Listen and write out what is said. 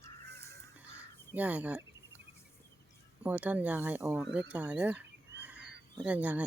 ยายก็ บ่ทันอยากให้ออกเด้อจ้าเด้อ บ่ทันอยากให้